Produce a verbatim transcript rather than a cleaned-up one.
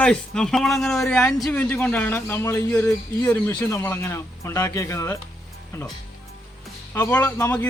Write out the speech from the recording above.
നമ്മളങ്ങനെ ഒരു അഞ്ച് മിനിറ്റ് കൊണ്ടാണ് നമ്മൾ ഈ ഒരു ഈ ഒരു മെഷീൻ നമ്മളങ്ങനെ ഉണ്ടാക്കിയേക്കുന്നത്, കണ്ടോ? അപ്പോൾ നമുക്ക്.